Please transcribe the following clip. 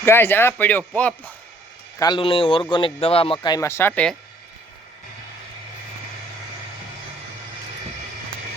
Guys, આ પડ્યો પપ. કાલુની ઓર્ગોનિક દવા મકાઈમાં સાટે.